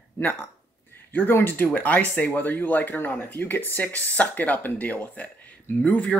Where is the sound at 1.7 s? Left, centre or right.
Left.